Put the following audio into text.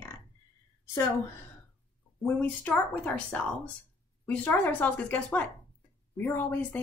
at. So when we start with ourselves, we start with ourselves because guess what? We are always there.